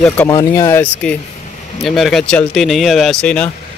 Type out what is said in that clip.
ये कमानियाँ है इसकी, ये मेरे ख्याल चलती नहीं है वैसे ही ना।